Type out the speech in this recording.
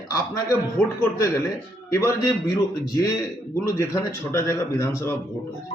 আপনাকে ভোট করতে গেলে এবার যেগুলো যেখানে 6টা জায়গা বিধানসভা ভোট হয়েছে।